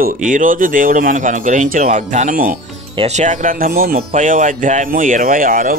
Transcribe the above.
ఈరోజు దేవుడు మనకు అనుగ్రహించిన వాగ్దానము యెషయా గ్రంథము 30వ అధ్యాయము 26వ.